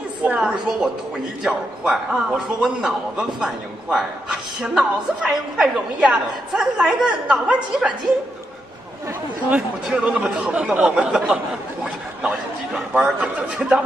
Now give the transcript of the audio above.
我不是说我腿脚快，我说我脑子反应快啊。哎呀，脑子反应快容易啊，咱来个脑弯急转筋。我听着都那么疼的，我们的，我脑筋急转弯，对不对？咱。